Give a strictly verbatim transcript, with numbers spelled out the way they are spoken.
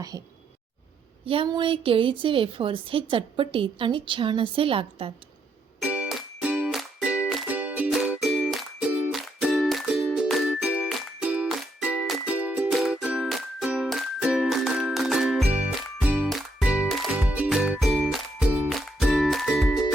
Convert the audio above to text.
आहे. यामुळे केळीचे वेफर्स हे चटपटीत आणि छान असे लागतात.